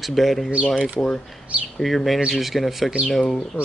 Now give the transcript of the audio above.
bad on your life, or your manager's gonna fucking know,